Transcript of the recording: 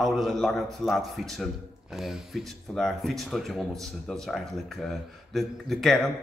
Ouderen langer te laten fietsen. Vandaar fietsen tot je 100ste. Dat is eigenlijk de kern.